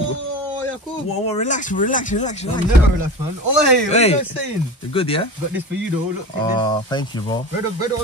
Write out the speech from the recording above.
Oh, yeah, cool. Whoa, relax, relax, relax, relax. Never relax, man. Oi, what are you guys saying? You're good, yeah? Got this for you though. Look, take this. Oh, thank you, bro. Red or